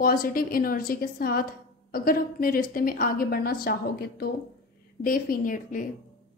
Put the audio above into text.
Positive energy के साथ अगर अपने रिश्ते में आगे बढ़ना चाहोगे तो डेफिनेटली।